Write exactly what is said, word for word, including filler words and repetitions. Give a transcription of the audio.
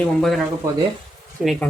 ஒன்பதரை ஆக போகுது. இன்னைக்கு.